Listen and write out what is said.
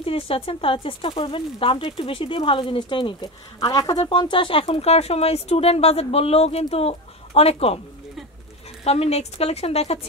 জিনিস চাচ্ছেন তারা চেষ্টা করবেন দামটা একটু বেশি দিয়ে ভালো জিনিসটাই নিতে। আর 1050 এখনকার সময় স্টুডেন্ট বাজেট বললেও কিন্তু অনেক কম। তো আমি নেক্সট কালেকশন দেখাচ্ছি।